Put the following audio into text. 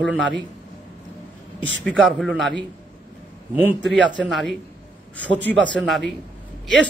হলো নারী, স্পিকার হলো নারী, মন্ত্রী আছে নারী, সচিব আছে নারী।